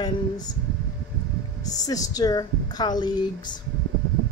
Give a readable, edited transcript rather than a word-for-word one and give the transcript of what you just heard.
Friends, sister, colleagues.